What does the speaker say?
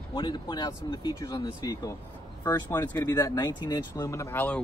Wanted to point out some of the features on this vehicle. First one is going to be that 19-inch aluminum alloy